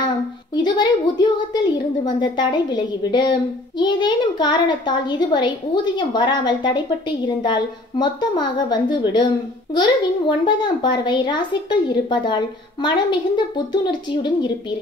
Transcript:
இதுவரை உத்தியோகத்தில் இருந்து வந்த தடை விலகிவிடும். ஏதேனும் காரணத்தால் இதுவரை ஊதியம் வராமல் தடைப்பட்டு இருந்தால் மொத்தமாக வந்துவிடும். குருவின் 9ஆம் பார்வை ராசிக்குள் இருப்பதால் மனமிகுந்த புத்துணர்ச்சியுடன் இருப்பீர்கள்.